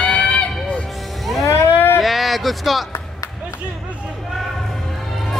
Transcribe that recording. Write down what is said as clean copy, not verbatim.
Yeah, good Scott.